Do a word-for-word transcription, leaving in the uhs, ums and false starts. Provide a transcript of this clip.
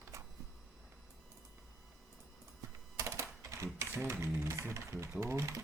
부채 리스크도.